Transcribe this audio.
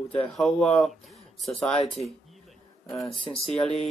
the whole society. Sincerely.